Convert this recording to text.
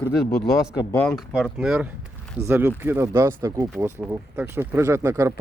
Кредит, будь ласка, банк, партнер залюбки надасть таку послугу. Так що приїжджайте на Карпати.